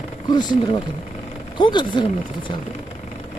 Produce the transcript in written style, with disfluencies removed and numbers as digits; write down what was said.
苦しんでるわけね。今回のセレブのことちゃうで。